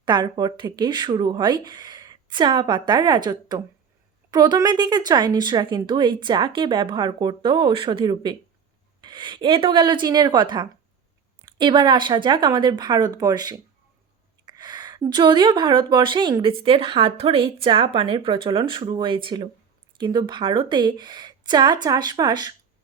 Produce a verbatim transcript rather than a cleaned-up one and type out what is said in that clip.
তারপর থেকে শুরু হয় চা পাতার রাজত্ব। প্রথমের দিকে চাইনিজরা কিন্তু এই চাকে ব্যবহার করতো ঔষধিরূপে। এ তো গেল চীনের কথা। এবার আসা যাক আমাদের ভারতবর্ষে। যদিও ভারতবর্ষে ইংরেজদের হাত ধরেই চা পানের প্রচলন শুরু হয়েছিল, কিন্তু ভারতে চা চাষবাস।